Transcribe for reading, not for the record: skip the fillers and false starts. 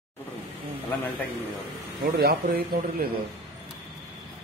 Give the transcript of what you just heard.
ಎಲ್ಲ ಮೆಲ್ಟ್ ಆಗಿ. ನೋಡ್ರಿ, ಯಾವ ಪರ ಐತೆ ನೋಡ್ರಿ ಇಲ್ಲಿ ಇದು.